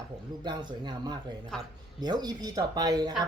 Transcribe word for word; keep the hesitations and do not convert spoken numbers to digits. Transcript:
ผมรูปร่างสวยงามมากเลยนะครับ เดี๋ยว อี พี ต่อไปนะครับ